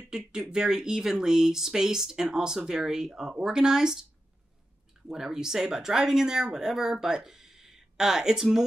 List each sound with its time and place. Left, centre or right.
0.3 s speech: centre
5.0 s speech: centre